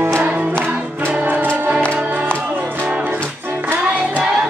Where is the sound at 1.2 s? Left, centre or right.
Right.